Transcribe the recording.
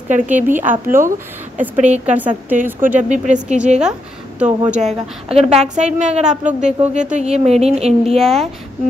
करके भी आप लोग स्प्रे कर सकते हो। इसको जब भी प्रेस कीजिएगा तो हो जाएगा। अगर बैक साइड में अगर आप लोग देखोगे तो ये मेड इन इंडिया है।